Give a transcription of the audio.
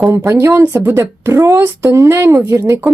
Компаньйон. Це буде просто неймовірний.